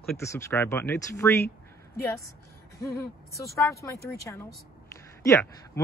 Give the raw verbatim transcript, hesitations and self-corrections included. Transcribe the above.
Click the subscribe button. It's free. Yes. Subscribe to my three channels. Yeah.